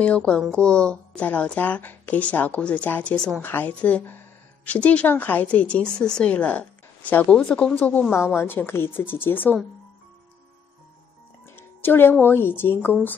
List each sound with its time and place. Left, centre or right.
0.0 s speech: centre
3.4 s speech: left
7.7 s speech: left
8.1 s speech: left
11.4 s speech: left